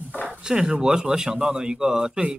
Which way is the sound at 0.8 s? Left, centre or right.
Centre.